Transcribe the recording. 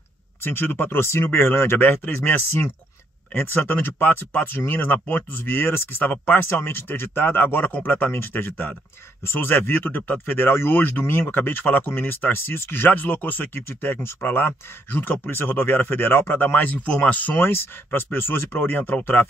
Sentido Patrocínio Uberlândia, BR-365, entre Santana de Patos e Patos de Minas, na Ponte dos Vieiras, que estava parcialmente interditada, agora completamente interditada. Eu sou o Zé Vitor, deputado federal, e hoje, domingo, acabei de falar com o ministro Tarcísio, que já deslocou sua equipe de técnicos para lá, junto com a Polícia Rodoviária Federal, para dar mais informações para as pessoas e para orientar o tráfego.